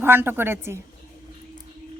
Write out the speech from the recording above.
ঘন্ট করেছি।